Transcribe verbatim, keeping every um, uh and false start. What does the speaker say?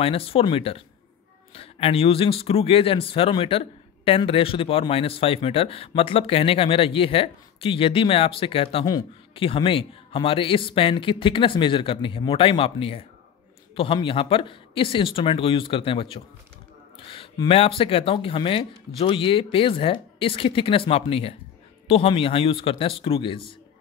Minus four meter and using screw gauge and spherometer ten raise to the power minus five meter। मतलब कहने का मेरा ये है कि यदि मैं आपसे कहता हूँ कि हमें हमारे इस पेन की थिकनेस मेजर करनी है, मोटाई मापनी है, तो हम यहाँ पर इस इंस्ट्रूमेंट को यूज़ करते हैं बच्चों। मैं आपसे कहता हूँ कि हमें जो ये पेज है इसकी थिकनेस मापनी है, तो हम यहाँ यूज़ करते हैं स्क्रू गेज।